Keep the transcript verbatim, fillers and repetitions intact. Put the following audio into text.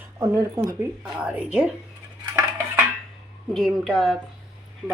অন্যরকমভাবেই। আর এই যে ডিমটা।